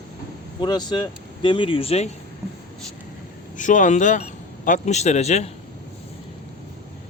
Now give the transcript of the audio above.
Burası demir yüzey. Şu anda 60 derece.